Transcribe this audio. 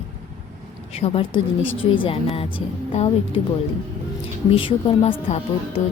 সবার তো নিশ্চয়ই জানা আছে, তাও একটু বলি। বিশ্বকর্মা স্থাপত্য।